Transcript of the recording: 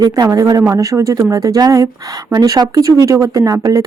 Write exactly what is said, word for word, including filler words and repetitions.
দেখতে আমাদের ঘরে মনসা পুজো, তোমরা তো জানোই, মানে সব কিছু ভিডিও করতে না পারলে।